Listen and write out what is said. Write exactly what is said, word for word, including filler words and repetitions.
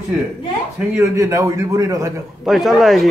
씨, 생일 언제 나오고 일본이나 가자고. 빨리 잘라야지.